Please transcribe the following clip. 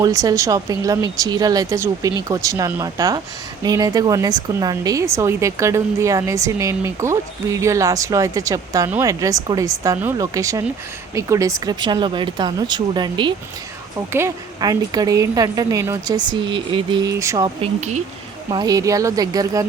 Wholesale షాపింగ్లో మీకు చీరలు అయితే చూపినీకి వచ్చిన అనమాట. నేనైతే కొనేసుకున్నా అండి. సో ఇది ఎక్కడుంది అనేసి నేను మీకు వీడియో లాస్ట్లో అయితే చెప్తాను, అడ్రస్ కూడా ఇస్తాను, లొకేషన్ మీకు డిస్క్రిప్షన్లో పెడతాను, చూడండి. ఓకే, అండ్ ఇక్కడ ఏంటంటే నేను వచ్చేసి ఇది షాపింగ్కి మా ఏరియాలో దగ్గరగానే.